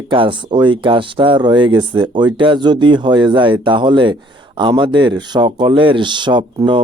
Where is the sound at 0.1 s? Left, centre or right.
Centre.